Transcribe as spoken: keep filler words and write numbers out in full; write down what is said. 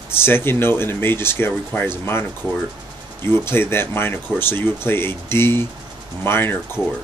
Second note in the major scale requires a minor chord. You would play that minor chord. So you would play a D minor chord.